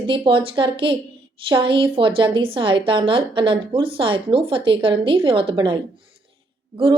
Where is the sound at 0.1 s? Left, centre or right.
Right.